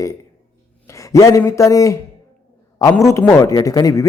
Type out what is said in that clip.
या निमित्ताने अमृत मठ या ठिकाणी विविध.